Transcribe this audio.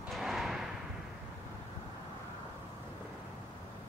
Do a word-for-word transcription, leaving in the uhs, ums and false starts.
(no speech)